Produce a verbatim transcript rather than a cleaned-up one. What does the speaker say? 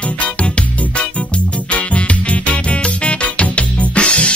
(no speech)